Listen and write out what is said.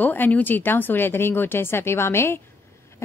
NUG တောင်းဆိုတဲ့သတင်းကိုတင်ဆက်ပေးပါမယ်။